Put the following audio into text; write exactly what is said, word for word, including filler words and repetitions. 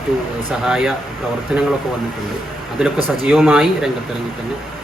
സഹായ പ്രവർത്തനങ്ങളൊക്കെ വന്നിട്ടുണ്ട്. അതിലൊക്കെ സജീവമായി രംഗത്തിറങ്ങി തന്നെ.